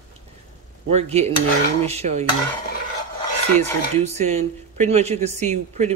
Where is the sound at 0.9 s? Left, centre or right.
Centre.